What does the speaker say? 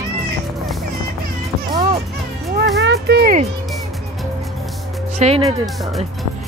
Oh, what happened? Shayna did something.